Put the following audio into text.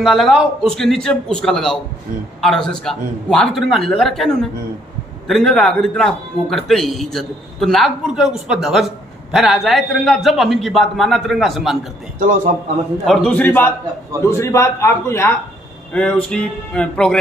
लगाओ, उसके नीचे उसका लगाओ RSS का, वहां भी तिरंगा नहीं लगा रखा इन्होंने। तिरंगा का अगर इतना वो करते हैं इज्जत, तो नागपुर का उस पर ध्वज फहरा जाए तिरंगा, जब हम इनकी बात माना तिरंगा सम्मान करते हैं। चलो सब। और दूसरी बात आपको यहाँ उसकी प्रोग्रेस।